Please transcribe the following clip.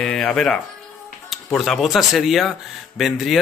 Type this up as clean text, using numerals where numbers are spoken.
A veure, portavoces vendría.